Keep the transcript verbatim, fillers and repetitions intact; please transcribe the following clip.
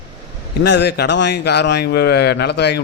என்ன அது கடன் வாங்கி கார் வாங்கி நிலத்தை வாங்கி.